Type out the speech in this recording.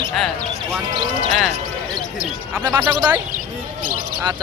হ্যাঁ। 12 হ্যাঁ। 83। আপনার বাসা কোথায়? আচ্ছা।